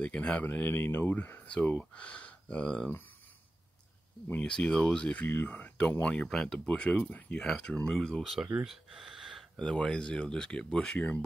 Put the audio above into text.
They can happen at any node. So when you see those, if you don't want your plant to bush out, you have to remove those suckers. Otherwise, it'll just get bushier and